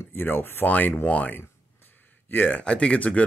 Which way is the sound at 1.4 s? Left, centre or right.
Left.